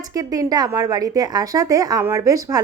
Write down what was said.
আজকের দিনটা আমার বাড়িতে আসাতে আমার বেশ ভালো।